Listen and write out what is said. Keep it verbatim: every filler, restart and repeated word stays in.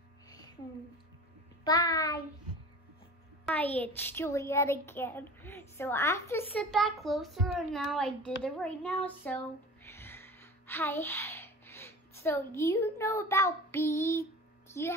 Bye. Hi, it's Juliet again. So I have to sit back closer, and now I did it right now. So, hi. So you know about B. You